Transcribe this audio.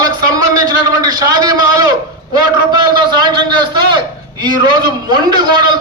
వాళ్ళకి సంబంధించినటువంటి షాదీ మహల్ ₹1 కోటి శాంక్షన్ చేస్తే ఈ రోజు మొండి గోడలు.